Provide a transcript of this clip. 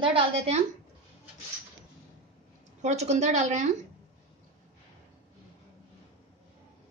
डाल देते हैं हम, थोड़ा चुकंदर डाल रहे हैं हम।